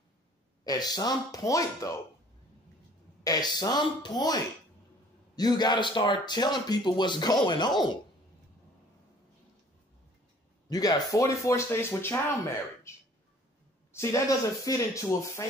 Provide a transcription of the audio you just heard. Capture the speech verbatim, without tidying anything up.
At some point, though, at some point, you gotta start telling people what's going on. You got forty-four states with child marriage. See, that doesn't fit into a